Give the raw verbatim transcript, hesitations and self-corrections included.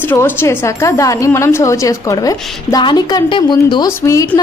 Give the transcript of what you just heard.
Roast చేశాక దాన్ని మనం సర్వ్ చేసుకోవడమే. దానికంటే ముందు స్వీట్.